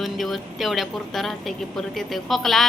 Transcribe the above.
2 दिवस तेवढ्या पुरता राहते की परत येते खोकला.